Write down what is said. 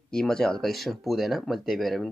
यीमा चाहिँ हल्का स्ट्रिङ पुग्दैन, मैले त्यही भएर पनि।